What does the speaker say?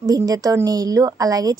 బిందెతో నీళ్ళు అలాగే.